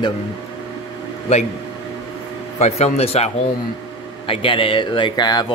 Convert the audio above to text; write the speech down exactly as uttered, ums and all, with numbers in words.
Like, if I film this at home, I get it. Like, I have